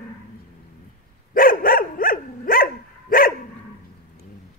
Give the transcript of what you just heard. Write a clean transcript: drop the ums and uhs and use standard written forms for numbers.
(no speech)